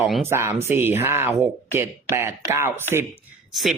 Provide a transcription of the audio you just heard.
2 3 4 5 6 7 8 9 10 10